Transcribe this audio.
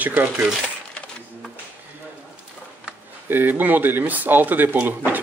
Çıkartıyoruz. Bu modelimiz 6 depolu bir.